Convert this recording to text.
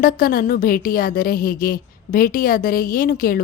ಗುಂಡಕ್ಕನನ್ನು ಭೇಟಿಯಾದರೆ ಹೇಗೆ? ಭೇಟಿಯಾದರೆ ಏನು ಕೇಳುವುದು?